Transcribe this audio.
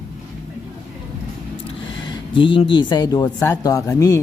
จียิงยี่ใส่โดดสาต่อก็มี